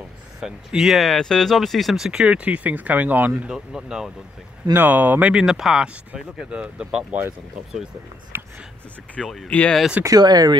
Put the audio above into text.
Sentry. Yeah, so there's obviously some security things coming on. No, not now, I don't think. No, maybe in the past. But you look at the barbed wires on top, so it's like it's a secure area. Yeah, a secure area.